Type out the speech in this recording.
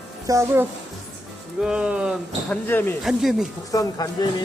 자, 그럼 이건 간재미. 간재미. 국산 간재미.